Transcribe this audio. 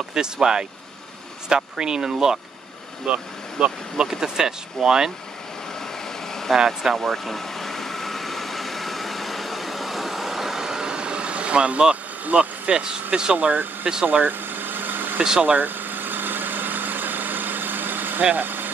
Look this way. Stop preening and look. Look, look, look at the fish. One. Ah, it's not working. Come on, look, look, fish, fish alert, fish alert, fish alert.